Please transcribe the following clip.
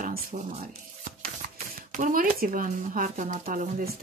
Transformării. Urmăriți-vă în harta natală unde stă.